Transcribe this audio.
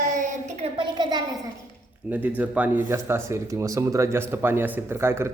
तिकडे पलीकडे जाण्यासाठी. नदीत जर पाणी जास्त असेल किंवा समुद्रात जास्त पाणी असेल तर काय करते?